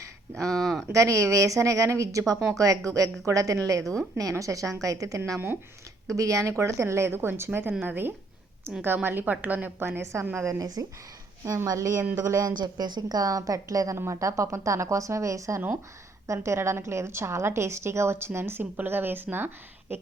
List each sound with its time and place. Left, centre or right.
0.4 s speech: centre
0.9 s a woman's voice: right
9.7 s a woman's voice: right
10.6 s speech: right
11.4 s a woman's voice: right
13.9 s a woman's voice: right